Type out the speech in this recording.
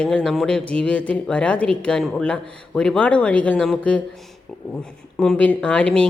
നമ്മുടെ ജീവിതത്തിൽ വരാതിരിക്കാനും ഉള്ള ഒരുപാട് വഴികൾ നമുക്ക് മുമ്പിൽ ആലിമീ.